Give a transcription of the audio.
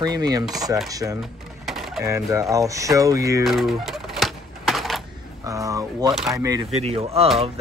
Premium section, and I'll show you what I made a video of.